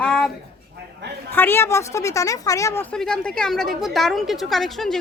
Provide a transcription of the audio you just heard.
ফারিয়া বস্ত্রবিতানে। ফারিয়া বস্ত্রবিতান থেকে আমরা দেখব দারুণ কিছু কালেকশন।